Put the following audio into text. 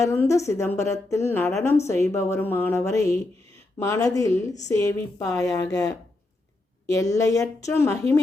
உயர்ந்த சிதம்பரத்தில் நடனம் செய்பவருமானவரை மனதில் சேவிப்பாயாக. எல்லையற்ற மகிமை.